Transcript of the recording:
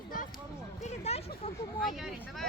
Передачу как у Давай, Ярик, давай.